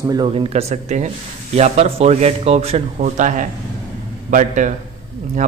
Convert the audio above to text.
में लॉगिन कर सकते हैं। यहाँ पर फॉरगेट का ऑप्शन होता है, बट यहाँ।